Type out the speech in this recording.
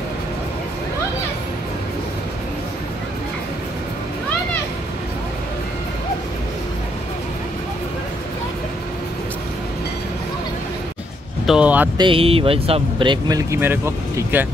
तो आते ही भाई साहब ब्रेक मिल गई मेरे को, ठीक है।